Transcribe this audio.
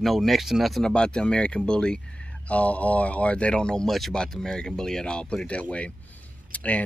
Know next to nothing about the American Bully, or they don't know much about the American Bully at all, put it that way. And